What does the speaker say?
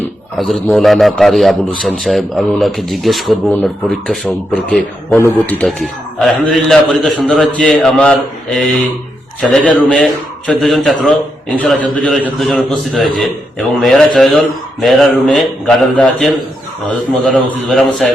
হযরত মৌলানা কারি আবুল হোসেন সাহেব, আমি ওনাকে জিজ্ঞেস করব ওনার পরীক্ষা সম্পর্কে অনুভূতিটা কি। আলহামদুলিল্লাহ, পরীক্ষা সুন্দর হচ্ছে। আমার এই ছেলেদের রুমে 14 জন ছাত্র, ইনশাল্লাহ 14 জনের 14 জন উপস্থিত হয়েছে এবং মেয়েরা 6 জন। মেয়েরা রুমে গার্ডারদা আছেন হযরত মৌলানা মুফতি জুবাইর আহমদ সাহেব।